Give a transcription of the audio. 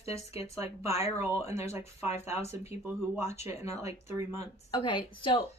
This gets like viral and there's like 5,000 people who watch it in like 3 months. Okay, so